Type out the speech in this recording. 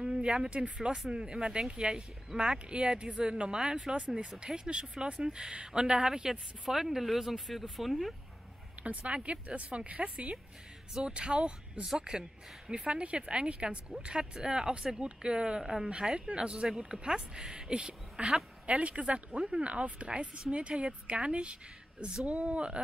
Ja, mit den Flossen immer denke, ja, ich mag eher diese normalen Flossen, nicht so technische Flossen. Und da habe ich jetzt folgende Lösung für gefunden. Und zwar gibt es von Cressi so Tauchsocken. Und die fand ich jetzt eigentlich ganz gut, hat auch sehr gut gehalten, also sehr gut gepasst. Ich habe ehrlich gesagt unten auf 30 Meter jetzt gar nicht so